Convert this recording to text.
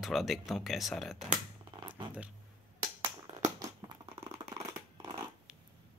थोड़ा देखता हूँ कैसा रहता है अंदर।